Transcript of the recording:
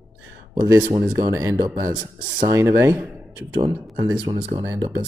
Well, this one is going to end up as sine of A, which we've done, and this one is going to end up as